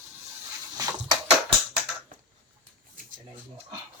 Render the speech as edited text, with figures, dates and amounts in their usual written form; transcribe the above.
ચલાવી દઈએ.